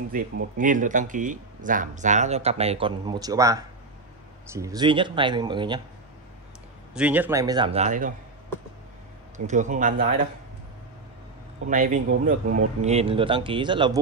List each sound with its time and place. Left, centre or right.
0.1 s speech: right
6.9 s speech: centre
9.5 s speech: centre
11.6 s speech: right